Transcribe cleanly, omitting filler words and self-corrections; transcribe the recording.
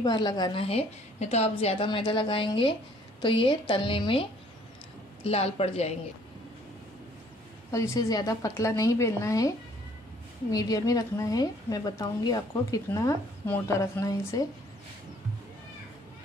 बार लगाना है, नहीं तो आप ज़्यादा मैदा लगाएंगे तो ये तलने में लाल पड़ जाएंगे। और इसे ज़्यादा पतला नहीं बेलना है, मीडियम ही रखना है। मैं बताऊंगी आपको कितना मोटा रखना है इसे।